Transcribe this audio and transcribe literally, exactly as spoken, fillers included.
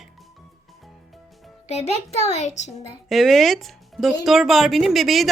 Bebek de var içinde. Evet. Doktor Barbie'nin bebeği de.